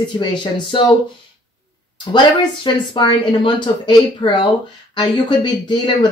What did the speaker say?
Situation. So whatever is transpiring in the month of April, you could be dealing with.